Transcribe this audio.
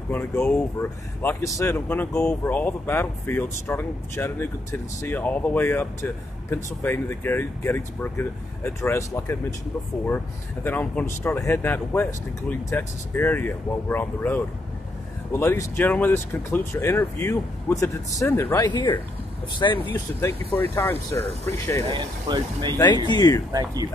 Going to go over. Like I said, I'm going to go over all the battlefields, starting with Chattanooga, Tennessee, all the way up to Pennsylvania, the Gettysburg Address, like I mentioned before. And then I'm going to start heading out west, including Texas area, while we're on the road. Well, ladies and gentlemen, this concludes our interview with the descendant right here of Sam Houston. Thank you for your time, sir. Appreciate it. It's a pleasure to meet you. Thank you. Thank you.